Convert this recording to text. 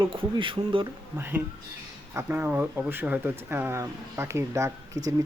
খুবই সুন্দর, মানে আপনারা অবশ্যই হয়তো পাখির ডাক কিচিরমিচির।